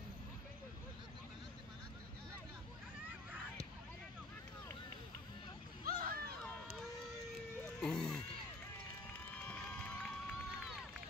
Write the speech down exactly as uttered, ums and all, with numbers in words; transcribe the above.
Ooh.